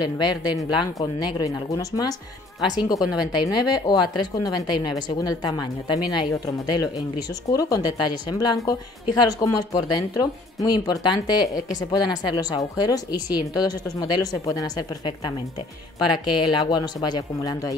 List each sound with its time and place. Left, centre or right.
0.0 s speech: centre
3.3 s speech: centre